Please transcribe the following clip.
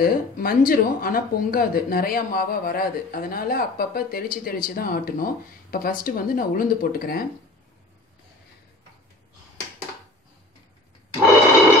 மஞ்சிரும், ஆனால் பொங்காது, நிறையா மாவாக வராது. அதனால் அப்பப்போ தெளித்து தெளித்து தான் ஆட்டணும். இப்போ ஃபஸ்ட்டு வந்து நான் உளுந்து போட்டுக்கிறேன்.